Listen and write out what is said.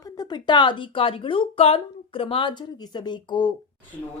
ಸಂಬಂಧಪಟ್ಟ ಅಧಿಕಾರಿಗಳು ಕಾನೂನು ಕ್ರಮ ಜರುಗಿಸಬೇಕು.